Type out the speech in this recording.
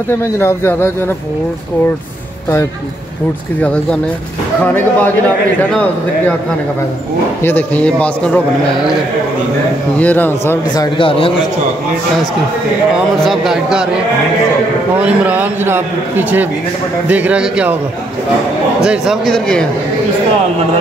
में जनाब ज़्यादा जो है ना food court type foods की ज़्यादा दुकानें हैं। खाने के बाद जनाब मीठा ना हो तो फिर क्या खाने का फ़ायदा। ये देखें, ये बास्किन रॉबिन में आए हैं। ये राना साहब डिसाइड कर रहे हैं कुछ आइसक्रीम, आमिर साहब गाइड कर रहे हैं और इमरान जनाब पीछे देख रहा है कि क्या होगा। ज़हीर साहब किधर गए हैं?